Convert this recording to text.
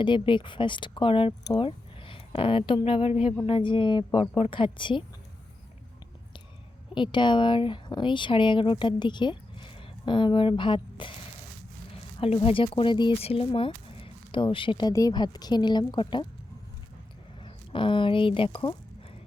দিয়ে ব্রেকফাস্ট করার পর তোমরা আবার ভেবো না যে পরপর খাচ্ছি। এটা আবার ওই 11:30টার দিকে আবার ভাত আলু ভাজা করে দিয়েছিল মা, তো সেটা দিয়ে ভাত খেয়ে নিলাম কটা। আর এই দেখো।